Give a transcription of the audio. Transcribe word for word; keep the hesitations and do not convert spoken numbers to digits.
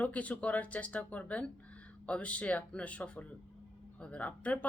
কিছু করার চেষ্টা করবেন, অবশ্যই আপনার সফল হবেন। আপনার।